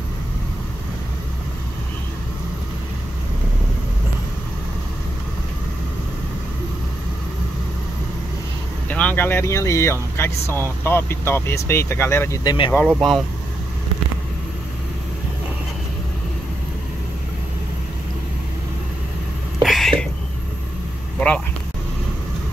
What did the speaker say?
Tem uma galerinha ali, ó, um bocado de som. Top, top, respeita, galera de Demerval Lobão. Bora lá.